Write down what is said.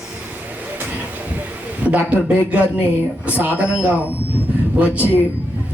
Doctor Baig గారిని సాధనంగా వచ్చి.